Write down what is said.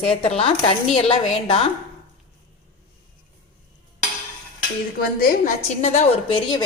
சேர்த்துடலாம். தண்ணியெல்லாம் வேண்டாம். இதுக்கு வந்து நான் சின்னதாக ஒரு பெரிய